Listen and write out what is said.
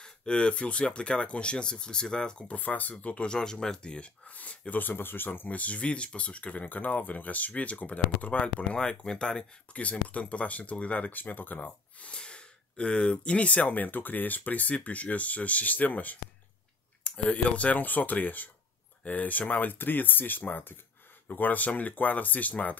Filosofia Aplicada à Consciência e Felicidade, com prefácio do Dr. Jorge Humberto Dias. Eu dou sempre a sugestão no começo dos vídeos, para subscreverem o canal, verem o resto dos vídeos, acompanharem o meu trabalho, porem like, comentarem, porque isso é importante para dar sustentabilidade e crescimento ao canal. Inicialmente eu criei estes princípios, estes sistemas, eles eram só três. Chamava-lhe tríade sistemática. Eu agora chamo-lhe quadra sistemática.